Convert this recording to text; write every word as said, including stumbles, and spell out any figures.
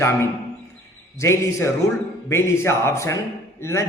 ஜாமீன். Jail is a rule, bail is a option. இல்லைன்னா.